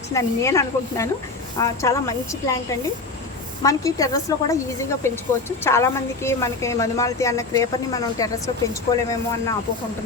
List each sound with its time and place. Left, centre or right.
0.1 s a woman's voice: centre
3.6 s a woman's voice: centre
8.9 s speech: left